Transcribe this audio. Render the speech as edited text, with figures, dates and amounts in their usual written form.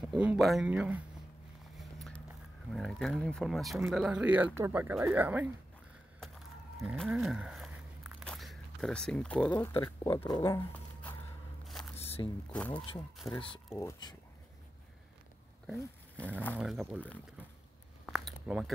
Un baño. Mira, ahí tienen la información de la Realtor para que la llamen. 352-342-5838. Ok, vamos a verla por dentro. Lo más que